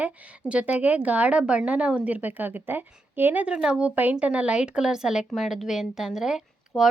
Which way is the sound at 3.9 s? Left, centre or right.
Right.